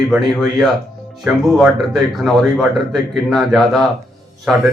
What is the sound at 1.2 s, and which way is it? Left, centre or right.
Speech, centre.